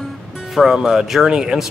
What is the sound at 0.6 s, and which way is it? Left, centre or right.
Speech, centre.